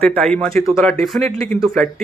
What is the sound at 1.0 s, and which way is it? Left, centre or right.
Speech, centre.